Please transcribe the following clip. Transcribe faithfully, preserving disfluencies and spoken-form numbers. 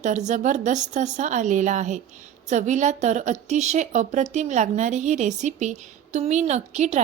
तर जबरदस्त असा आलेला आहे. चवीला तर अतिशय अप्रतिम लागणारी ही रेसिपी तुम्ही नक्की ट्राय.